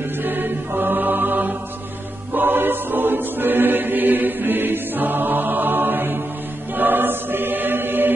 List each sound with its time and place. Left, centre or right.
0.2 s mantra: right
2.3 s choir: right
6.7 s chant: right